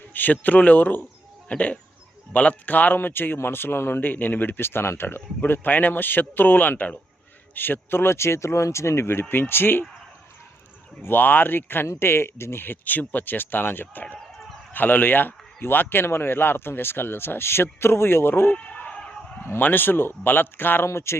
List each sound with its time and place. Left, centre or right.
0.1 s speech: left
11.0 s speech: left
18.5 s sheep: centre
18.9 s a sound: centre
19.4 s speech: left